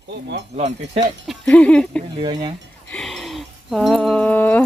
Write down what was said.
หล่อนไปแช่ ไม่เหลือยัง เออ